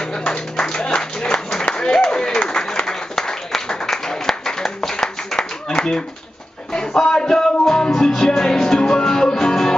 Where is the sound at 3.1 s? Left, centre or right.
Centre.